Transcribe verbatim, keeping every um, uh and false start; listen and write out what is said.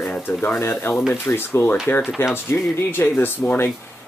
At uh, Garnett Elementary School, our Character Counts Junior D J this morning.